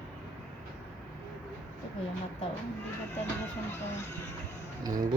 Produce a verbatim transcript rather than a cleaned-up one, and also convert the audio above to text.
Ito kaya mata, oh. Hindi ba talaga siya maka... Mm.